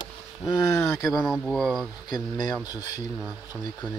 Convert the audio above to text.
Ah, Cabane en bois, quelle merde ce film, sans déconner.